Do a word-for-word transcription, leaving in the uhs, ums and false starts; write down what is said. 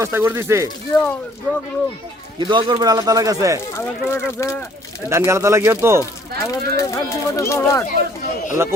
ব্যবস্থা করে দিছে। কি দোয়া করবেন আল্লাহ তাআলার কাছে? আল্লাহ তাআলার কাছে। দান আল্লাহ তাআলা কি হতো? আল্লাহ। আল্লাহ।